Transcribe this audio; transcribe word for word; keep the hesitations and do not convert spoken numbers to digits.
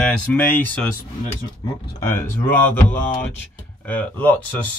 There's me, so it's, it's, uh, it's rather large, uh, lots of